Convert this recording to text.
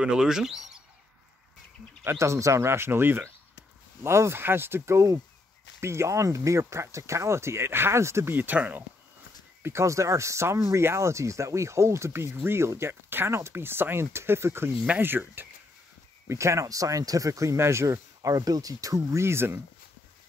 An illusion? That doesn't sound rational either. Love has to go beyond mere practicality. It has to be eternal. Because there are some realities that we hold to be real, yet cannot be scientifically measured. We cannot scientifically measure our ability to reason.